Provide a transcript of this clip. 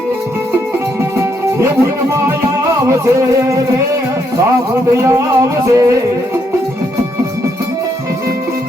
એ ભૂતમાં આવશે રે, સામુંડ આવશે.